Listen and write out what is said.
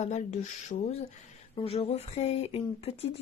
Pas mal de choses. Donc je referai une petite